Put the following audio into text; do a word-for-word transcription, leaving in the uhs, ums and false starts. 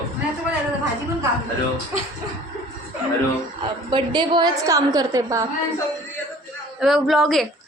Hello hello. Birthday बॉयच काम करते बाप. ब्लॉग आहे.